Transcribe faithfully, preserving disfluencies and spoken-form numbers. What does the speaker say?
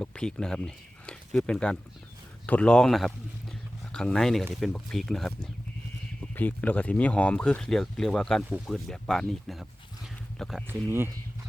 บักพริกนะครับนี่ คือเป็นการ ทดลองนะครับ ข้างในนี่ก็จะเป็นบักพริกนะครับนี่ บักพริกแล้วก็ที่มีหอมคือเรียกเรียกว่าการปลูกพืชแบบปานีตนะครับ แล้วก็สิมี